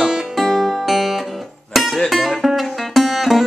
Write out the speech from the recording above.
That's it, bud.